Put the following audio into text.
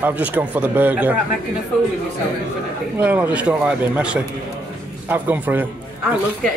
I've just gone for the burger. About making a fool of yourself in front of people. Well, I just don't like being messy. I've gone for it. I love getting.